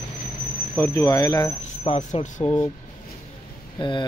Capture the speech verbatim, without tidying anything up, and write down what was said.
और जो आयल है सतासठ सौ।